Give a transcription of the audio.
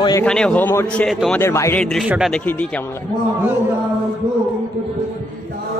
তো এখানে হোম হচ্ছে, তোমাদের বাইরের দৃশ্যটা দেখিয়ে দিই কেমন লাগে।